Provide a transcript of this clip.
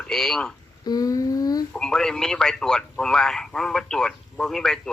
เอง อืม ผมบ่ได้มีใบตรวจ ผมว่ามันบ่ตรวจบ่มีใบตรวจ